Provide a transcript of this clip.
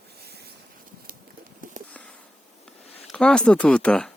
Класно тут.